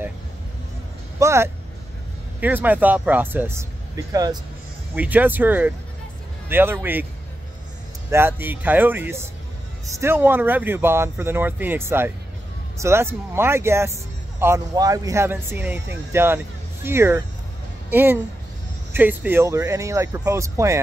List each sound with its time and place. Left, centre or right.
1.2 s speech: centre
8.1 s speech: centre